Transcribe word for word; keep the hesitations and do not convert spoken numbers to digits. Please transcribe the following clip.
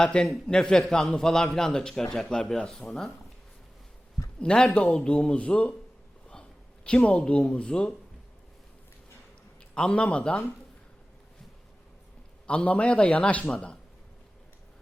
Zaten nefret Kanunu falan filan da çıkaracaklar biraz sonra. Nerede olduğumuzu, kim olduğumuzu anlamadan, anlamaya da yanaşmadan.